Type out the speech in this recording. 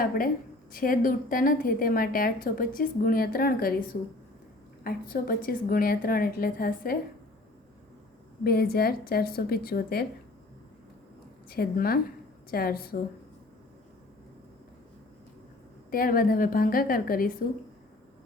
આપણે છેદ ઉડતા નથી તે માટે 825 ગુણ્યા 3 કરીશું. 825 ગુણ્યા 3 એટલે થશે 2475 છેદમાં 400. ત્યારબાદ હવે ભાગાકાર કરીશું.